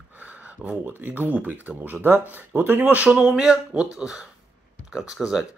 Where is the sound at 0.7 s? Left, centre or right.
Right.